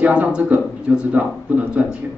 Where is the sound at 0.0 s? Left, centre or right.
Centre.